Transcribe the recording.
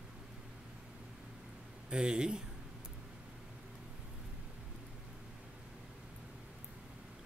A.